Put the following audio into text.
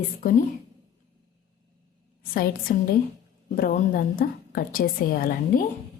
తీసుకొని సైడ్స్ ఉండే brown దంతా cut చేసేయాలండి.